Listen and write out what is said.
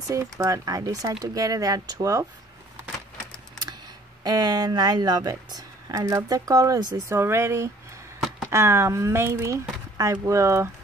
But I decided to get it at 12, and I love it. I love the colors. It's already maybe I will.